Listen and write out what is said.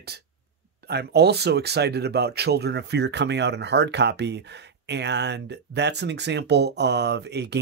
I'm also excited about Children of Fear coming out in hard copy, and that's an example of a game.